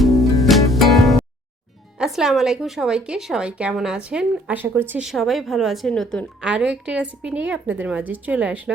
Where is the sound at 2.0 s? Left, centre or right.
Centre.